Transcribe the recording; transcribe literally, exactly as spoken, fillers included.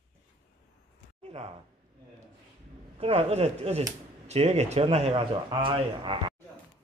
이라. 그래 어제 어제 저에게 전화해가지고 아이 아.